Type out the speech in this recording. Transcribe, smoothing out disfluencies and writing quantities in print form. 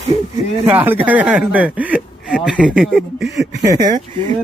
ആൾക്കാരെ കാണണ്ടേ?